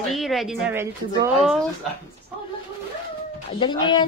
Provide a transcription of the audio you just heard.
Ready na, ready to go. Dali niyo yan.